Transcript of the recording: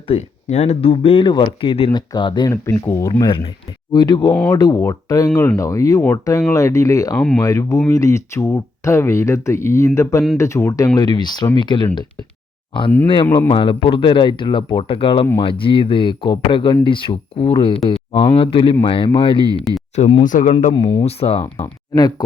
ഞാൻ ദുബൈയിൽ വർക്ക് ചെയ്തിരുന്ന കഥയാണ് ഇപ്പം എനിക്ക് ഓർമ്മ വരുന്നത്. ഒരുപാട് ഒട്ടകങ്ങളുണ്ടാവും. ഈ ഒട്ടകങ്ങളടിയിൽ ആ മരുഭൂമിയിൽ ഈ ചുട്ട വെയിലത്ത് ഈന്തപ്പനന്റെ ചുവട്ട് ഞങ്ങളൊരു വിശ്രമിക്കലുണ്ട്. അന്ന് നമ്മൾ മലപ്പുറത്തേരായിട്ടുള്ള പൊട്ടക്കാളം മജീദ്, കൊപ്രക്കണ്ടി ശുക്കൂർ, മാങ്ങത്തൊലി മയമാലി, സമൂസ കണ്ട മൂസ, അങ്ങനെ.